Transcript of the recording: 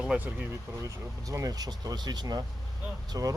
Орлай Сергій Вікторович дзвонив 6 січня цього.